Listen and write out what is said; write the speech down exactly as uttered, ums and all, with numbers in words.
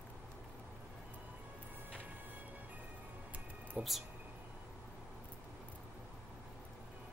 Whoops.